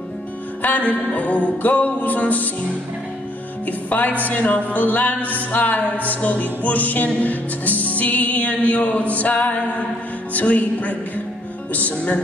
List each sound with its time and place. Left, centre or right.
0.6 s music: left
3.6 s speech: left
4.2 s music: left
10.3 s a woman's voice: left